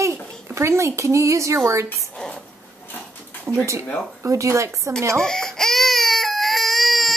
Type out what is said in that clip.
Hey, Brynlee, can you use your words? Milk? Would you like some milk?